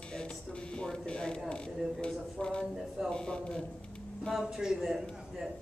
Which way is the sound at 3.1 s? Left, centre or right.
Left.